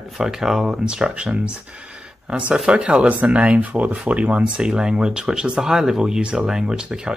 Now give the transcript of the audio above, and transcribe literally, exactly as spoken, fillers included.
Focal instructions. Uh, so Focal is the name for the forty-one C language, which is the high-level user language the